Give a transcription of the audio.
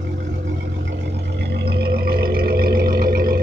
(no speech)